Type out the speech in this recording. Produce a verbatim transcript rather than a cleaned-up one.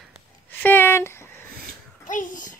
Finn.